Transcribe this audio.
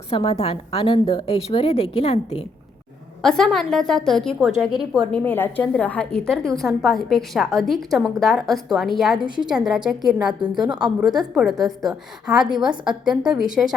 समाधान, आनंद, ऐश्वर देखील आणते. असं मानलं जातं की कोजागिरी पौर्णिमेला चंद्र हा इतर दिवसांपेक्षा अधिक चमकदार असतो आणि या दिवशी चंद्राच्या किरणातून जणू अमृतच पडत असतं. हा दिवस अत्यंत विशेष.